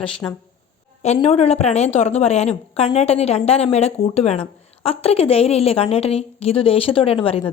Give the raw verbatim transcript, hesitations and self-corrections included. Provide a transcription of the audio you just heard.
പ്രശ്നം? എന്നോടുള്ള പ്രണയം തുറന്നു പറയാനും കണ്ണേട്ടന് രണ്ടാനമ്മയുടെ കൂട്ട് വേണം. അത്രയ്ക്ക് ധൈര്യമില്ലേ കണ്ണേട്ടന്? ഗീതു ദേഷ്യത്തോടെയാണ് പറയുന്നത്.